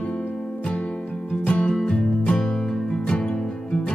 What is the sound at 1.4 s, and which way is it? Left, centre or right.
Music, left.